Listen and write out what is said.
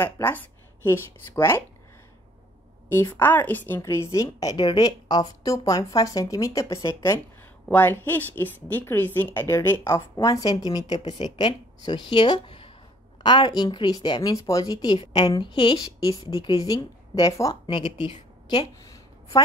Plus h squared. If R is increasing at the rate of 2.5 cm per second, while h is decreasing at the rate of 1 cm per second, so here R increase, that means positive, and h is decreasing, therefore negative. Okay. Find